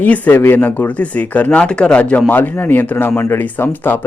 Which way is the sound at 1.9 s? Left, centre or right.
Left.